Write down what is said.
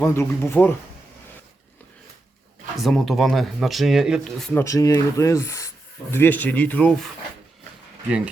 Drugi bufor. Zamontowane naczynie. Ile to jest naczynie? Ile to jest? 200 litrów. Pięknie.